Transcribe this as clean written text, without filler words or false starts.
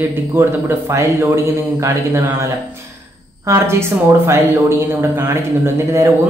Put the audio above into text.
Tick കൊടുത്തപ്പോൾ file loading നിങ്ങൾ കാണിക്കുന്നതാണല്ലോ. RGX mode file loading എന്ന് ഇവിടെ കാണിക്കുന്നുണ്ട്. എന്നിട്ട് നേരെ